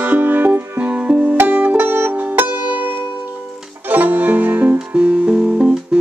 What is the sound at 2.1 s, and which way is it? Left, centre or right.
Music, right.